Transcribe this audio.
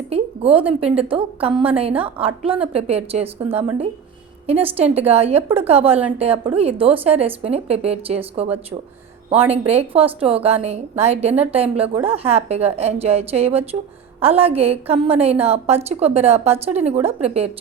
గోధుమ పిండితో కమ్మనైన అట్లను ప్రిపేర్ చేసుకుందామండి. ఇన్స్టెంట్గా ఎప్పుడు కావాలంటే అప్పుడు ఈ దోశ రెసిపీని ప్రిపేర్ చేసుకోవచ్చు. మార్నింగ్ బ్రేక్ఫాస్ట్ కానీ నైట్ డిన్నర్ టైంలో కూడా హ్యాపీగా ఎంజాయ్ చేయవచ్చు. అలాగే కమ్మనైన పచ్చి కొబ్బరి పచ్చడిని కూడా ప్రిపేర్.